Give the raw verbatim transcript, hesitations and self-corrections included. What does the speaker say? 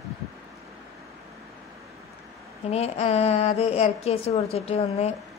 ഇനി അത് ഇറക്കി വെച്ച് കൊടുത്തിട്ട് ഒന്ന്.